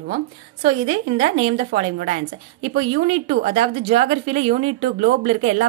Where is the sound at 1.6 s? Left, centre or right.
Right.